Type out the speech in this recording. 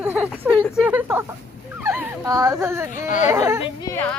술 취해서. 아, 선생님. 선생님.